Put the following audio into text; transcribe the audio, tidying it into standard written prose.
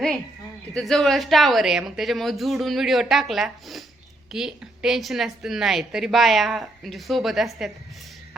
तिथं जवळच टावर आहे, मग त्याच्यामुळे जुडून व्हिडिओ टाकला की टेन्शन असतं नाही, तरी बाया म्हणजे सोबत असतात.